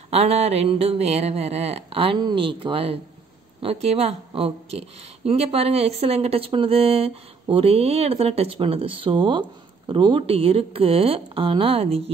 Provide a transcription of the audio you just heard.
ஆனால் ரெண்டும் வேறு வேறு, அன்ஈக்குவல். ஓகேவா? ஓகே. இங்கே பாருங்கள், எக்ஸில் எங்கே டச் பண்ணுது? ஒரே இடத்துல டச் பண்ணுது. ஸோ ரூட் இருக்குது, ஆனால் அது